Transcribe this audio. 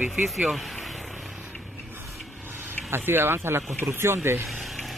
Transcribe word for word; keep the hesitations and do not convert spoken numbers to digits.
Edificio. Así avanza la construcción de